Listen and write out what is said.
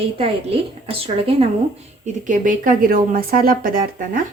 ಬೇಯ್ತಾ ಇರಲಿ. ಅಷ್ಟರೊಳಗೆ ನಾವು ಇದಕ್ಕೆ ಬೇಕಾಗಿರೋ ಮಸಾಲ ಪದಾರ್ಥನ.